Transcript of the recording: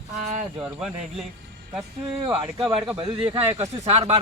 આ જોરબન રેડલી કશું હાડકા બાડકા બધું દેખાય, કશું સાર બાર.